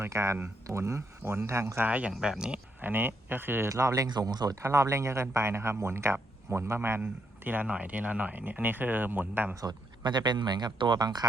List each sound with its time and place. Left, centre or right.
0.0 s speech: right
1.9 s speech: centre
2.8 s speech: right
3.7 s speech: right
4.0 s speech: right
4.6 s speech: right
9.6 s speech: right